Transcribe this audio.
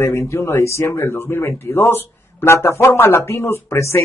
De 21 de diciembre del 2022, Plataforma Latinus presenta.